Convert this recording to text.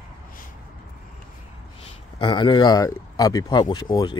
I know RB Pipewash ores.